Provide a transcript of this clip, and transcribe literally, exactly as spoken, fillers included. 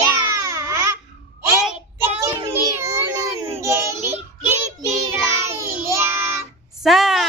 एक चिमणी उडून गेली, किती राहिल्या? सात.